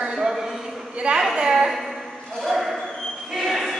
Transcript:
Get out of there.